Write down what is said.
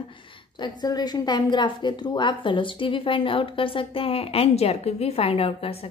तो acceleration time graph के through आप वेलोसिटी भी फाइंड आउट कर सकते हैं एंड जर्क भी फाइंड आउट कर सकते हैं।